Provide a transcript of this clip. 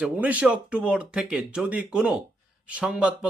19শে October থেকে যদি কোনো সংবাদপত্র।